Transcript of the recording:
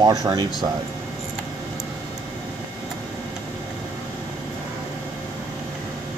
Washer on each side.